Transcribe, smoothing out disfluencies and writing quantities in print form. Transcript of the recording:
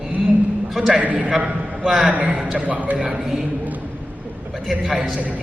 ผมเข้าใจดีครับว่าในจังหวะเวลานี้ ประเทศไทยเศรษฐกิจ